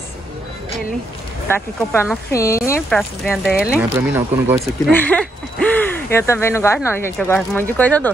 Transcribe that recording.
Ele tá aqui comprando Fini pra sobrinha dele. Não é pra mim não, que eu não gosto disso aqui não. Eu também não gosto não, gente. Eu gosto muito de coisa doce.